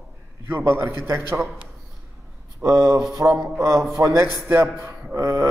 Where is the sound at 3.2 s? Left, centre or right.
Right.